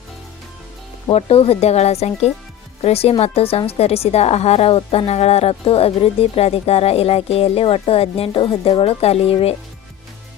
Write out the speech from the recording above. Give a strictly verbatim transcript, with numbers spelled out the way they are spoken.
ಒಟ್ಟು ಹುದ್ದೆಗಳ ಸಂಖ್ಯೆ: ಕೃಷಿ ಮತ್ತು ಸಂಸ್ಕರಿಸಿದ ಆಹಾರ ಉತ್ಪನ್ನಗಳ ರಫ್ತು ಅಭಿವೃದ್ಧಿ ಪ್ರಾಧಿಕಾರ ಇಲಾಖೆಯಲ್ಲಿ ಒಟ್ಟು ಹದಿನೆಂಟು ಹುದ್ದೆಗಳು ಖಾಲಿಯಿವೆ.